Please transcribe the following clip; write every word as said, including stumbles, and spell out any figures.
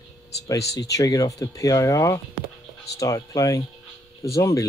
It's basically triggered off the P I R, started playing the zombie.